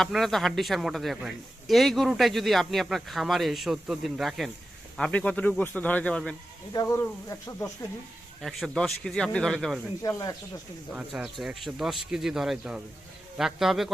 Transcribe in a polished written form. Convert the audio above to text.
আপনারা তো হাড্ডি সার মোটা দেওয়া করেন, এই গরুটাই যদি আপনি আপনার খামারে 70 দিন রাখেন, আপনি কতটুকু গোস্ত ধরাইতে পারবেন? এটা গরু 110 কেজি। 110 কেজি আপনি ধরাইতে পারবেন? ইনশাল্লাহ 110 কেজি ধরবে। আচ্ছা আচ্ছা, 110 কেজি ধরাইতে হবে, রাখতে হবে।